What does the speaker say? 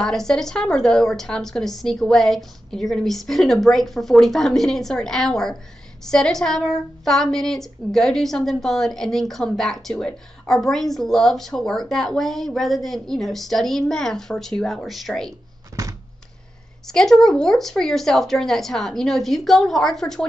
Gotta set a timer though, or time's going to sneak away and you're going to be spending a break for 45 minutes or an hour. Set a timer, 5 minutes, go do something fun, and then come back to it. Our brains love to work that way rather than, studying math for 2 hours straight. Schedule rewards for yourself during that time. If you've gone hard for 20